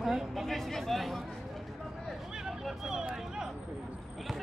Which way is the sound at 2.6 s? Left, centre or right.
Centre.